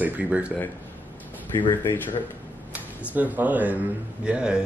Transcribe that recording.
Pre-birthday trip. It's been fun. Yeah.